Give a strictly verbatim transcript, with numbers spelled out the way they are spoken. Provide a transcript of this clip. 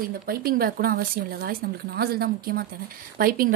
இந்த piping back கூட அவசியம் இல்லை காய்ஸ், நம்மளுக்கு நாசில் தான் முக்கியமாக தேவை. பைப்பிங்.